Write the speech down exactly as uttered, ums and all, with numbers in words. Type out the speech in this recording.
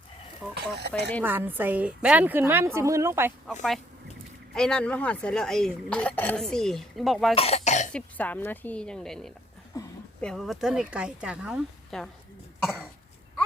ออกออกไปเด่น หวานใส่ แบนขึ้นมามันสิมืนลงไป ออกไป ไอ้นั่นมาหอดเสร็จแล้วไอ้นุนุซี่ บอกว่าสิบสามนาทีจังไดนี่ล่ะ แปลว่าเติ้นได้ไก่จากเฮา จ้ะ